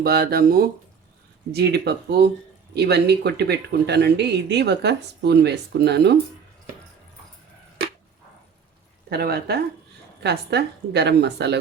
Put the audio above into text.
బాదము, జీడిపప్పు ఇవన్నీ కొట్టి పెట్టుకుంటానండి. ఇది ఒక స్పూన్ వేసుకున్నాను. తర్వాత కాస్త గరం మసాలా.